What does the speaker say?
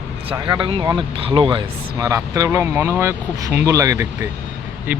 জায়গাটা কিন্তু অনেক ভালো গাইস, মানে রাত্রেবেলা মনে হয় খুব সুন্দর লাগে দেখতে। এই।